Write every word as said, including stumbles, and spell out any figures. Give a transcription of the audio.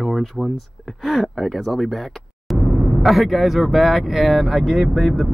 Orange ones. Alright guys, I'll be back. Alright guys, we're back, and I gave Babe the